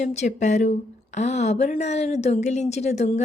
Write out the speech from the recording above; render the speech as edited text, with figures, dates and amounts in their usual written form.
చెప్పారు. ఆ ఆభరణాలను దొంగిలించిన దొంగ.